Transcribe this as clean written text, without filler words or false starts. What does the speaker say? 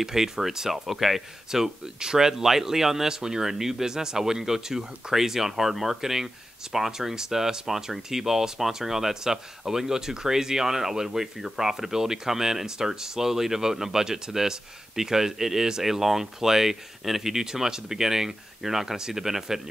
Paid for itself, okay? So tread lightly on this when you're a new business. I wouldn't go too crazy on hard marketing, sponsoring stuff, sponsoring T-ball, sponsoring all that stuff. I wouldn't go too crazy on it. I would wait for your profitability to come in and start slowly devoting a budget to this, because it is a long play. And if you do too much at the beginning, you're not going to see the benefit and